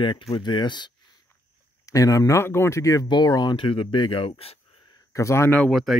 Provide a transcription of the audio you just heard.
With this, and I'm not going to give boron to the big oaks because I know what they